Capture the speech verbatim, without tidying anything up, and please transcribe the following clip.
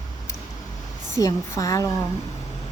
เสียงฟ้าร้อง